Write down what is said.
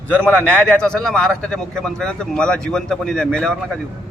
जर मला न्याय द्यायचा असेल ना महाराष्ट्राच्या मुख्यमंत्र्यांना, तर मला जिवंतपणी द्या, मेल्यावर नका देऊ.